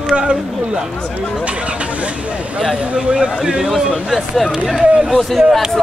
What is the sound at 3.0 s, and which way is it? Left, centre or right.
Speech, right.